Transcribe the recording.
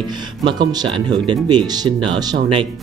mà không sợ ảnh hưởng đến việc sinh nở sau này.